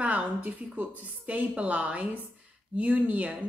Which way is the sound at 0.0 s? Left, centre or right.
Right.